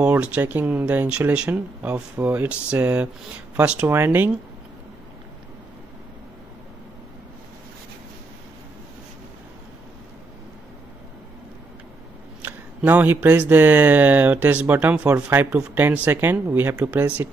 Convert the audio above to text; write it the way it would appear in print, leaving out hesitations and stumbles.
For checking the insulation of its first winding. Now he press the test button for 5 to 10 seconds. We have to press it.